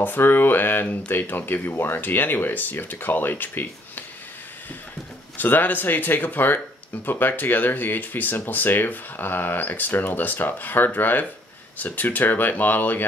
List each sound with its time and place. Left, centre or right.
0.0 s speech: left
5.4 s speech: left